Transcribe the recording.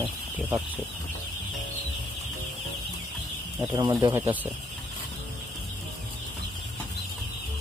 কে খাচ্ছে, এটার মধ্যে খাইতেছে।